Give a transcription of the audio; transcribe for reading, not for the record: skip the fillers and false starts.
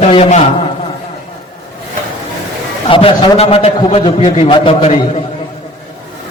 વક્તવ્યમાં આપણે સૌના માટે ખૂબ જ ઉપયોગી વાતો કરી.